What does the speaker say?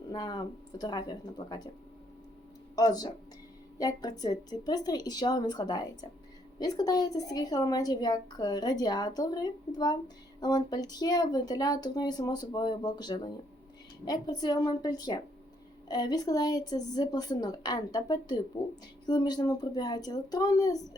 На фотографіях на плакаті. Отже, як працює цей пристрій і з чого він складається? Він складається з таких елементів, як радіатори, два, елемент Пельтьє, вентилятор, ну і, само собою, блок живлення. Як працює елемент Пельтьє? Він складається з пластинок N та P типу, коли між ними пробігають електрони,